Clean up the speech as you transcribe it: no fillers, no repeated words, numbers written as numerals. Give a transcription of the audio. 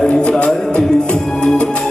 ಸಾರಿ ಸಾರಿ ತಿಳಿಸು.